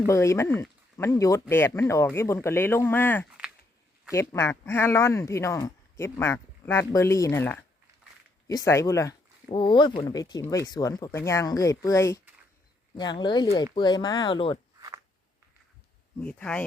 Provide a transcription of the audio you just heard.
เบยมันหยุดแดดมันออกยายบุญก็เลยลงมา เก็บหมากฮาลอนพี่น้อง เก็บหมากราสเบอร์รี่นั่นล่ะ อยู่ใสบุล่ะโอ้ยผลไปถิ่มไว้สวนพวกก็ย่างเลื่อยเปื่อย ย่างเลยเลื่อยเปื่อยมาเอาโลด มีไทย